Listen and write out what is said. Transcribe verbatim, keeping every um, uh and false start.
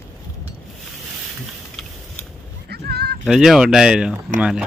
તો જો ડાયરો અમારે.